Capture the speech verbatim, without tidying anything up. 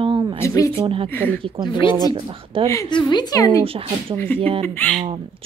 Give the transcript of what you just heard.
مع زيتون هكا اللي كيكون دواور أخضر، وشحرته مزيان مع.